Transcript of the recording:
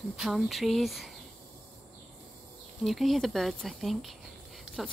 Some palm trees. And you can hear the birds, I think. There's lots